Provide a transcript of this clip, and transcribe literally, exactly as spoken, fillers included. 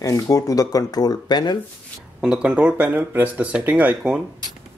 And go to the control panel. On the control panel, press the setting icon.